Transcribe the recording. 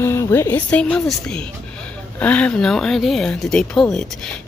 Where is St. Mother's Day? I have no idea. Did they pull it?